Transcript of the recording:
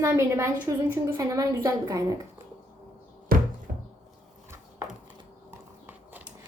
Birini bence çözün çünkü fenomen güzel bir kaynak.